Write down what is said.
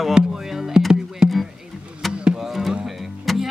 Oil everywhere in the world. Wow, okay.